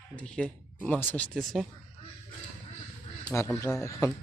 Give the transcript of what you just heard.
এদিকে মাছ আসতেছে, আর আমরা এখন।